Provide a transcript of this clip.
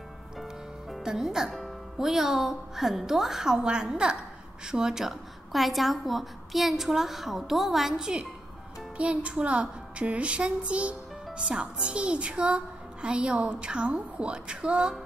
等等，我有很多好玩的。说着，怪家伙变出了好多玩具，变出了直升机、小汽车，还有长火车。